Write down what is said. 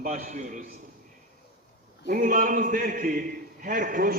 Başlıyoruz. Ulularımız der ki her kuş.